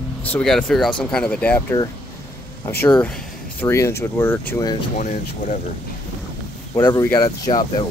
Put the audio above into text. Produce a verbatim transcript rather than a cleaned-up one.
So we gotta figure out some kind of adapter. I'm sure three inch would work, two inch, one inch, whatever. Whatever we got at the shop, that'll